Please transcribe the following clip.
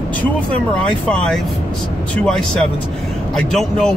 Two of them are i5s, two i7s. I don't know